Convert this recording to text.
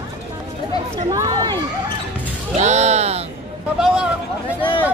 Bang.